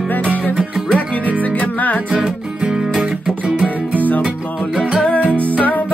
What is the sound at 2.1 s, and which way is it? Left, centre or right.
Music, right.